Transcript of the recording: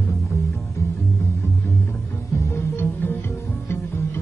(no speech)